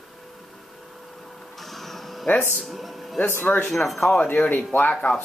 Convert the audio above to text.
This version of Call of Duty Black Ops